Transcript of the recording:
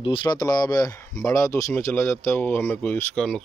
दूसरा तालाब है बड़ा, तो उसमें चला जाता है वो, हमें कोई उसका।